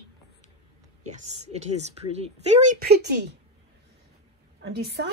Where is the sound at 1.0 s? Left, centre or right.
Right.